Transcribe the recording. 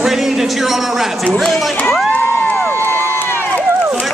Ready to cheer on our rats. We really like it.